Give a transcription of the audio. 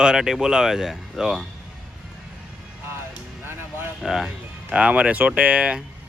હરાટી બોલાવે છે જો. હા, આ અમારે સોટે.